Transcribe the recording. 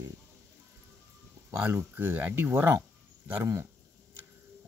வாழ்வுக்கு அடி உரம் தர்மம்.